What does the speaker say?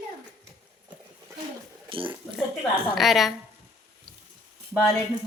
ആരാ? ബാലേട്ടന്.